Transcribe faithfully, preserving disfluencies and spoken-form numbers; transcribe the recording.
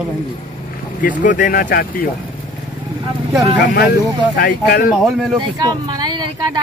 किसको देना चाहती हो? क्या रुझान क्या कमल, लोगों का साइकिल। माहौल में लोग किसको? लड़का।